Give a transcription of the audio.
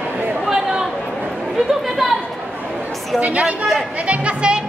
Bueno, ¿y tú qué tal? Señorita, deténgase.